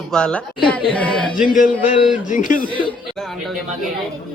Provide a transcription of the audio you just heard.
Jingle bell jingle.